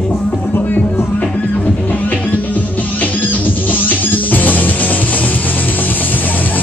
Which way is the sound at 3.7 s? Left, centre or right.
Left.